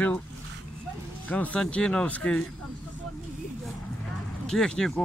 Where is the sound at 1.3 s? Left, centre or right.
Centre.